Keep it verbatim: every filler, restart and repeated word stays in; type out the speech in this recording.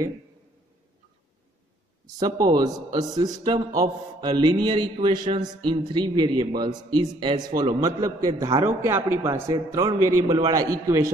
Suppose a system of uh, linear equations in three variables is as follow. મતલબ કે ધારો કે આપણી પાસે ત્રણ વેરિયેબલ વાળા ઇક્વેશન.